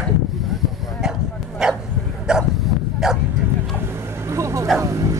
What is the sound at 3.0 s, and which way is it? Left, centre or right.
Bow-wow, centre.